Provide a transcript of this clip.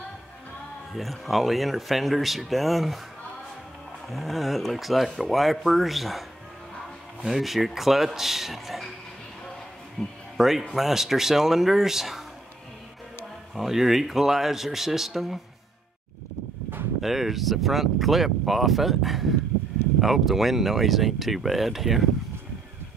Yeah, all the inner fenders are done. Yeah, it looks like the wipers. There's your clutch, brake master cylinders, all your equalizer system. There's the front clip off it. I hope the wind noise ain't too bad here.